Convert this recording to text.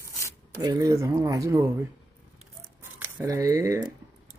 Beleza, vamos lá de novo. Pera aí.